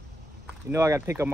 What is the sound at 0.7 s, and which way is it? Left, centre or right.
Speech, centre.